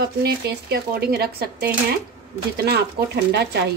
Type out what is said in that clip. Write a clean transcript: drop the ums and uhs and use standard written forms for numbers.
अपने टेस्ट के अकॉर्डिंग रख सकते हैं जितना आपको ठंडा चाहिए।